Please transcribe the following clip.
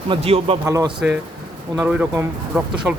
ওনার জিহ্বা ভালো আছে, ওনার ওই রকম রক্ত স্বল্প।